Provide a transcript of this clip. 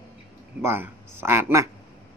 បាទស្អាតណាស់។